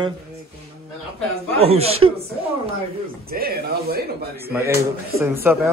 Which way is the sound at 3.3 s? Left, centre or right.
Right.